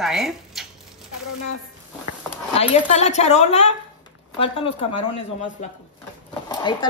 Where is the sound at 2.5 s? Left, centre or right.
Centre.